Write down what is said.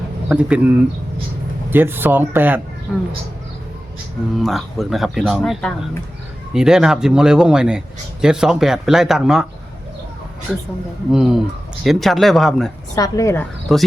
มันจะเป็น 728 อ่ะเบิ่งนะครับพี่น้อง ไล่ตัง นี่เด้อนะครับจิมมาเลยวงไว้นี่728ไปไล่ตั้งเนาะ 728 เห็นชัดเลยป่ะครับเนี่ย ชัดเลยล่ะ ตัวสี